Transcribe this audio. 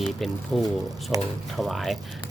เป็นผู้ทรงถวาย